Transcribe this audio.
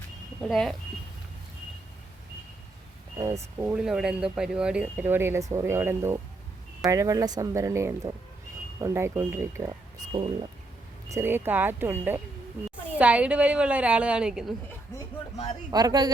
ഇവിടെ സ്കൂളിൽ അവിടെ എന്തോ പരിപാടിയല്ല, സോറി, അവിടെ എന്തോ മഴവെള്ള സംഭരണി എന്തോ ഉണ്ടായിക്കൊണ്ടിരിക്കുക സ്കൂളിൽ. ചെറിയ കാറ്റുണ്ട്. സൈഡ് വലിവുള്ള ഒരാൾ കാണിക്കുന്നു. ഉറക്കം.